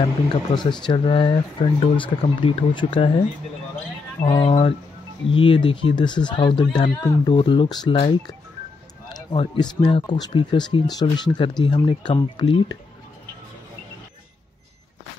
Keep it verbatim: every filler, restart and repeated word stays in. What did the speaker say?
Damping का process चल रहा है। फ्रंट डोर इसका कंप्लीट हो चुका है और ये देखिए, this is how the damping door looks like. और इसमें आपको स्पीकर्स की इंस्टॉलेशन कर दी हमने कंप्लीट।